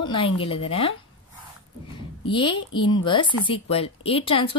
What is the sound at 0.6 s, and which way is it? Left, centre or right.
Speech, centre.